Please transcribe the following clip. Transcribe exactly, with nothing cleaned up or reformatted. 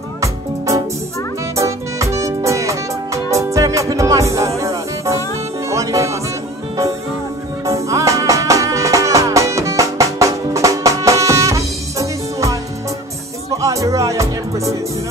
Yeah. Turn me up in the monitors, Errol. I want to hear myself. Ah. So this one is for all the royal empresses, you know.